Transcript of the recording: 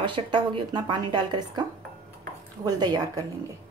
आवश्यकता होगी उतना पानी डालकर इसका घोल तैयार कर लेंगे।